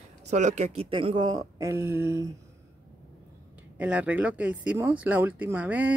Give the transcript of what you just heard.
Solo que aquí tengo el arreglo que hicimos la última vez.